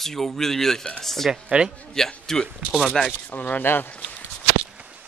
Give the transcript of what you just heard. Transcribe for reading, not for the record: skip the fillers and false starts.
So you go really, really fast. Okay, ready? Yeah, do it. Hold my bag. I'm gonna run down.